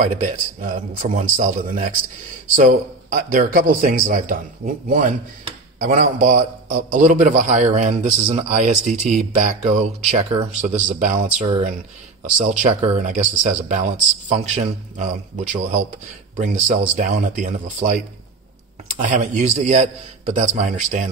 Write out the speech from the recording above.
Quite a bit from one cell to the next. So there are a couple of things that I've done. One, I went out and bought a little bit of a higher end. This is an ISDT BattGo checker. So this is a balancer and a cell checker, and I guess this has a balance function, which will help bring the cells down at the end of a flight. I haven't used it yet, but that's my understanding.